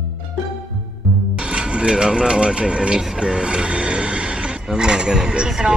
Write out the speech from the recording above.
Dude, I'm not watching any scary movies. I'm not going to get scared.